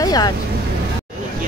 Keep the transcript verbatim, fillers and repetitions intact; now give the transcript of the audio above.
Rồi.